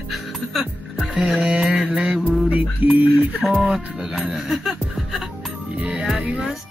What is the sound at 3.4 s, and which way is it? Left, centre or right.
Speech, centre.